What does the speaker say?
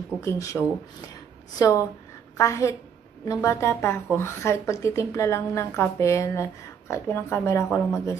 Cooking show. So, kahit nung bata pa ako, kahit pagtitimpla lang ng kape, kahit walang camera, ako lang mag